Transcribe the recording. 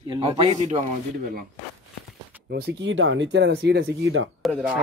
அவன் பையன் தூக்கிட்டு வாங்க, அவன் தூக்கிட்டு போயிடலாம். இவன் சிக்கிக்கிட்டான், நித்யானந்த சீடை சிக்கிக்கிட்டான்.